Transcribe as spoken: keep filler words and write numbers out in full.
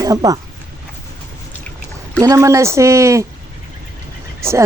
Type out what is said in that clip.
Yan pa. Yan naman ay si si.